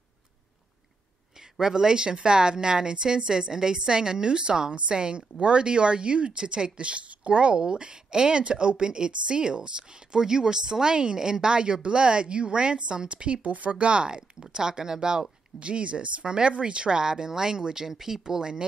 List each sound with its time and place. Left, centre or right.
1.3 s speech: centre; by 7.5 s right
7.5 s speech: right
13.4 s speech: right
15.6 s speech: right
16.3 s speech: right